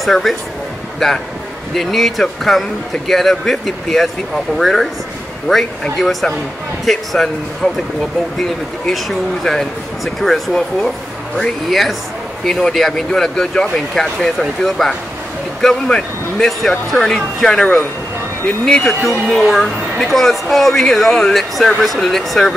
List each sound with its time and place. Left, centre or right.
0.0 s speech: centre